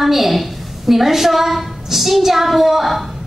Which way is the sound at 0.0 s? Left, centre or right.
Centre.